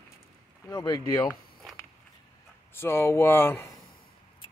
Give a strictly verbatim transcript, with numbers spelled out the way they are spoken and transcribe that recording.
No big deal. So, uh,